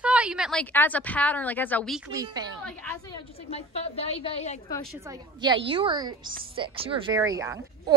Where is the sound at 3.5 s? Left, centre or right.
Centre.